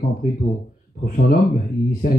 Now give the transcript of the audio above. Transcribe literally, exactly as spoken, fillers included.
Compris pour, pour son homme, il